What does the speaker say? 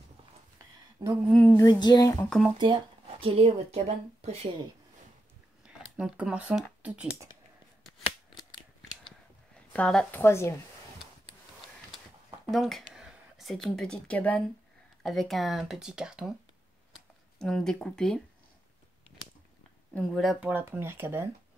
Donc vous me direz en commentaire quelle est votre cabane préférée. Donc commençons tout de suite par la troisième. Donc c'est une petite cabane avec un petit carton, donc découpé. Donc voilà pour la première cabane.